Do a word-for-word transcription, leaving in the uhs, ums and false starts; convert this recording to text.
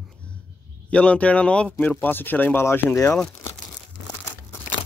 E a lanterna nova, o primeiro passo é tirar a embalagem dela.